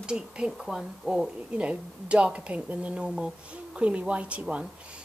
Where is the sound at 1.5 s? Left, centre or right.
Centre.